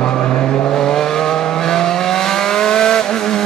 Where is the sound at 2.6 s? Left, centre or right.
Centre.